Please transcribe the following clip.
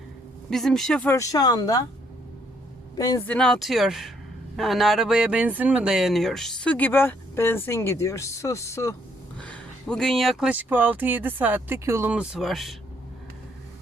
Bizim şoför şu anda benzini atıyor. Yani arabaya benzin mi dayanıyor? Su gibi benzin gidiyor. Su su. Bugün yaklaşık 6-7 saatlik yolumuz var.